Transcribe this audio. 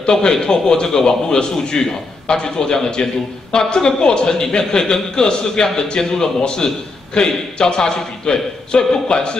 都可以透过这个网络的数据啊，去做这样的监督。那这个过程里面可以跟各式各样的监督的模式可以交叉去比对，所以不管是。